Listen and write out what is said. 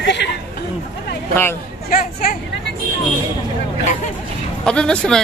Hai. Abim na simei.